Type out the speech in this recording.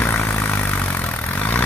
(no speech)